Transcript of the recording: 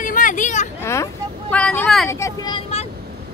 Animal, diga. ¿Ah? ¿Cuál animal? ¿Qué decir el animal?